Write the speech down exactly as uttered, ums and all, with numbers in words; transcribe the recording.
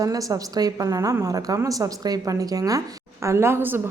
சேனலை சப்ஸ்கிரைப் பண்ணலன்னா மறக்காமல் சப்ஸ்கிரைப் பண்ணிக்கோங்க. அல்லாஹு சுப்ஹானஹு.